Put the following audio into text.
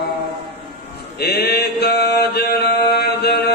एका जनार्दन.